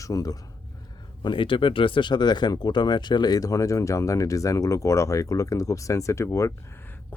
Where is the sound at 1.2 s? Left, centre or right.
Left.